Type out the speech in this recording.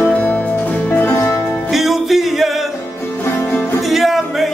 E o dia de amanhã.